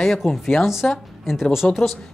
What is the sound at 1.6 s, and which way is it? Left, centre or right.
Speech, left.